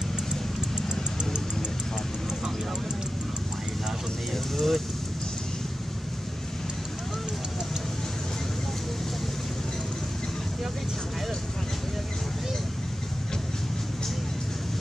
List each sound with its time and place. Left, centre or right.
4.6 s vehicle: centre